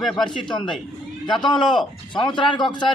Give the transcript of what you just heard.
పరిస్థితి ఉంది. గతంలో సంవత్సరానికి ఒకసారి.